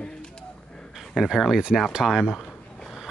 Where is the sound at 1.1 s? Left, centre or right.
Centre.